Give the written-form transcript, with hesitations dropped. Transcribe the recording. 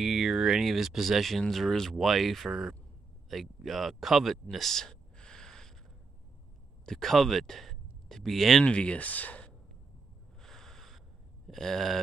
Or any of his possessions or his wife, or like covetousness. To covet, to be envious.